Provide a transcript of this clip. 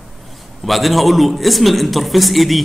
وبعدين هقول له اسم ال interface إيه دي؟